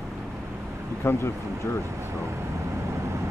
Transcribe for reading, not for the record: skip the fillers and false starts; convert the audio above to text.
He comes in from Jersey, so.